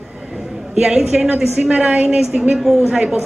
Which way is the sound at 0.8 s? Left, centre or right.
Centre.